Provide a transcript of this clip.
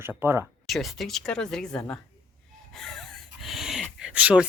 Вже пора. Що, стрічка розрізана. В шорстці.